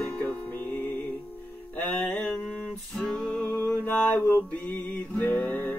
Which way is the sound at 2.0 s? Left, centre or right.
Centre.